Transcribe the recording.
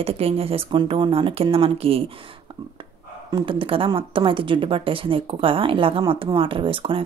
అయితే క్లీన్ చేసేసుకుంటూ ఉన్నాను. కింద మనకి ఉంటుంది కదా, మొత్తం అయితే జిడ్డు పట్టేసింది ఎక్కువ కదా. ఇలాగ మొత్తం వాటర్ వేసుకొని.